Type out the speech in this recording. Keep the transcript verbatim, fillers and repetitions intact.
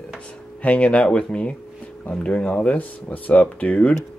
Hanging out with me. I'm doing all this. What's up, dude?